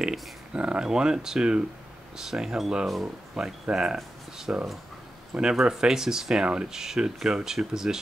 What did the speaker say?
Now I want it to say hello like that. So whenever a face is found, it should go to position.